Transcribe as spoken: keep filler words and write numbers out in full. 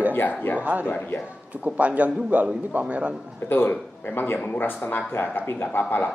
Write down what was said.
Ya, ya, sepuluh hari. Hari, ya. Cukup panjang juga loh ini pameran. Betul, memang ya menguras tenaga, tapi nggak apa-apa lah.